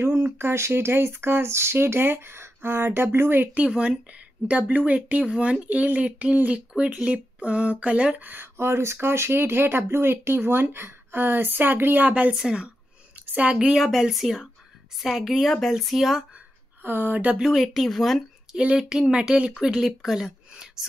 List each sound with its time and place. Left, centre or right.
0.0 s speech: right
3.5 s speech: right
4.5 s speech: right
8.2 s speech: right
8.5 s a woman's voice: right
13.6 s a woman's voice: centre
16.8 s speech: right
17.4 s a woman's voice: centre
18.8 s speech: centre
19.6 s speech: centre